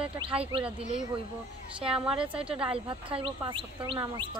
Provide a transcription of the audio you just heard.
একটা ঠাই কইরা দিলেই হইব। সে আমারে চাইটা ডাইল ভাত খাইবো, পাঁচ ওয়াক্ত নামাজ।